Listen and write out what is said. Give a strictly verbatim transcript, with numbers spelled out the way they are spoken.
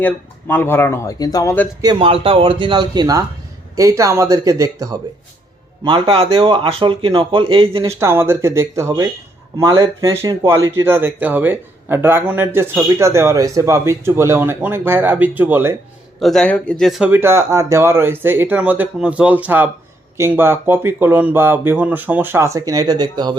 এর মাল ভরানো হয়, কিন্তু আমাদেরকে মালটা অরিজিনাল কি না এইটা আমাদেরকে দেখতে হবে। মালটা আদেও আসল কি নকল এই জিনিসটা আমাদেরকে দেখতে হবে। মালের ফিনিশিং কোয়ালিটিটা দেখতে হবে। ড্রাগনের যে ছবিটা দেওয়া রয়েছে বা বিচ্ছু বলে অনেক অনেক ভাইয়েরা বিচ্ছু বলে, তো যাই হোক যে ছবিটা দেওয়া রয়েছে এটার মধ্যে কোনো জলছাপ কিংবা কপি কলন বা বিভিন্ন সমস্যা আছে কিনা এটা দেখতে হবে।